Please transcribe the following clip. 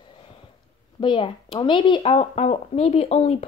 But yeah, or maybe I'll maybe only.